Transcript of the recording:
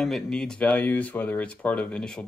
It needs values, whether it's part of initial